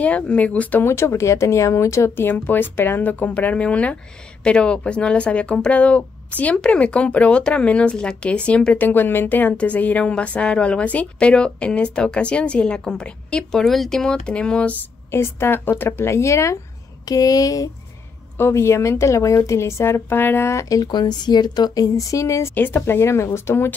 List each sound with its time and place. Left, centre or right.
0.0 s speech: centre
0.8 s speech: left; by 14.8 s centre
15.0 s a woman's voice: left
17.1 s a woman's voice: left
18.4 s a woman's voice: left
20.7 s a woman's voice: left
22.6 s a woman's voice: left